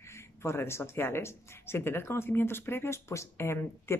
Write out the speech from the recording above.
Por redes sociales. Sin tener conocimientos previos, pues te